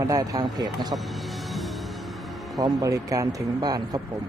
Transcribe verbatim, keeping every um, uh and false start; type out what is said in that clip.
มาได้ทางเพจนะครับ พร้อมบริการถึงบ้านครับผม